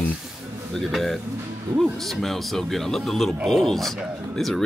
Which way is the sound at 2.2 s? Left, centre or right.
Centre.